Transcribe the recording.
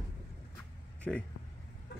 Okay.